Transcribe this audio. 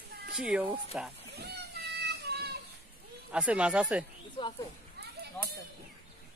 কি অবস্থা? আছে মাছ আছে? কিছু আছে।